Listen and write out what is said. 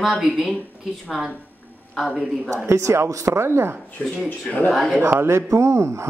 Մա բիբին քիչ մը ավելի վար։ Էսի Ավստրալիա։ Չէ, չէ, Հալեպում։